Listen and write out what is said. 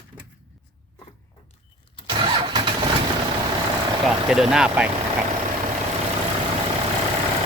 ก็จะเดินหน้าไปนะครับ